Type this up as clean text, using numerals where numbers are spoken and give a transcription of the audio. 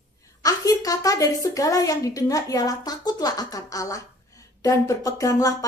Akhir kata dari segala yang didengar ialah takutlah akan Allah dan berpeganglah.